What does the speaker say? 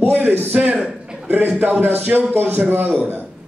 Puede ser restauración conservadora.